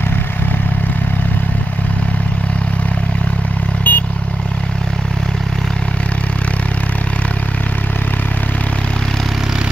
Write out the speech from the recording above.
(no speech)